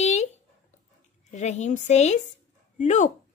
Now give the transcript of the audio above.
Rahim says, look.